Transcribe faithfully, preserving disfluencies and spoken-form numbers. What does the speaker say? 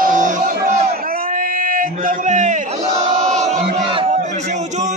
হুজুর।